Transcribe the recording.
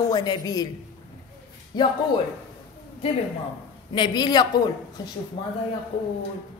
هو نبيل يقول، انتبه ماما، نبيل يقول، خلينا نشوف ماذا يقول.